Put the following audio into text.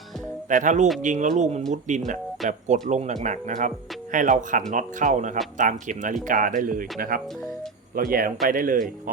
แต่ถ้าลูกยิงแล้วลูกมันมุดดินอ่ะแบบกดลงหนักๆนะครับ ให้เราขันน็อตเข้านะครับ ตามเข็มนาฬิกาได้เลยนะครับ เราแหย่ลงไปได้เลย